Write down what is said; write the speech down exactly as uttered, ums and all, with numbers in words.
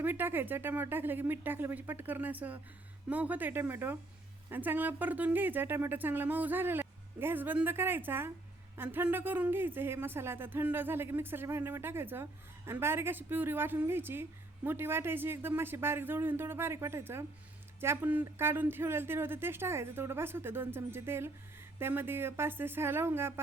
मीठ टाकायचं. टोमॅटो टाकलं की मीठ टाकलं म्हणजे पटकन असं मऊ होतं आहे टोमॅटो. आणि चांगला परतून घ्यायचा. टोमॅटो चांगला मऊ झालेला आहे. गॅस बंद करायचा आणि थंड करून घ्यायचं हे मसाला. आता थंड झालं की मिक्सरच्या भांड्यामध्ये टाकायचं आणि बारीक अशी प्युरी वाटून घ्यायची. मोठी वाटायची एकदम अशी बारीक जवळ होऊन थोडं बारीक वाटायचं. जे आपण काढून ठेवलेलं तेल होतं तेच टाकायचं, तेवढं बास होतं. दोन चमचे तेल, त्यामध्ये पाच ते सहा लवंगा.